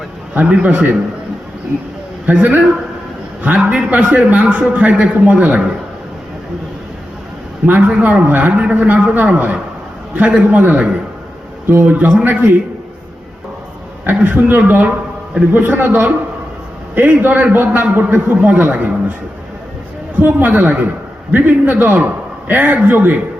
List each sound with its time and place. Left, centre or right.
0.3 s a man's voice: right
2.2 s a man's voice: right
7.7 s a man's voice: centre
10.4 s a man's voice: right
14.0 s a man's voice: right
20.1 s a man's voice: right